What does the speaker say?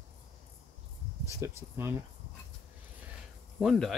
Steps at the moment. One day.